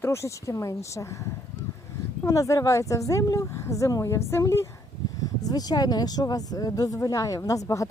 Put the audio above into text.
Трошечки менше. Вона заривається в землю, зимує в землі. Звичайно, якщо у вас дозволяє, в нас багато.